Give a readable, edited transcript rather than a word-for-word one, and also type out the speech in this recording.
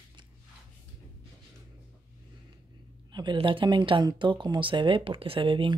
La verdad que me encantó cómo se ve, porque se ve bien.